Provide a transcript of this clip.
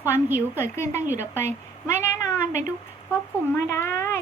ความหิวเกิดขึ้นตั้งอยู่ดับไป ไม่แน่นอน เป็นทุกข์ ควบคุมไม่ได้